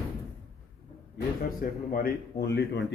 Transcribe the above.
ये sir safe अलमारी only 20।